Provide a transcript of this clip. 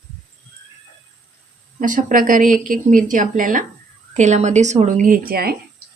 अशा प्रकारे एक एक मिरची आपल्याला तेलामध्ये सोडून घ्यायची आहे.